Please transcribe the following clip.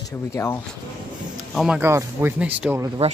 Till we get off. Oh my god, we've missed all of the restaurants.